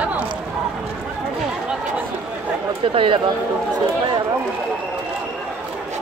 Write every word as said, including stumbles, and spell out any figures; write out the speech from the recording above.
On va peut-être aller là-bas plutôt. Parce que après, là-bas, on-